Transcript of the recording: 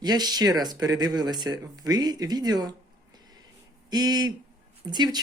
Я ще раз передивилася відео, і дівчина.